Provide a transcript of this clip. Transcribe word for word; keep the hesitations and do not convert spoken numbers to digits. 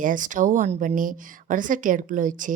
Stove on பண்ணி வடசட்டி அடுப்பில் வச்சு.